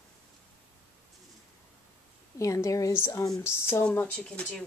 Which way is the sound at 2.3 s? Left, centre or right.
Left.